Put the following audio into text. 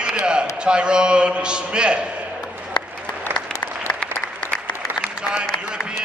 Tyrone Smith. Two-time European